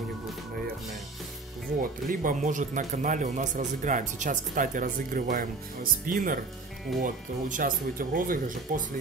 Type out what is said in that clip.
Наверное. Вот, либо, может, на канале у нас разыграем. Сейчас, кстати, разыгрываем спиннер. Вот, участвуйте в розыгрыше. После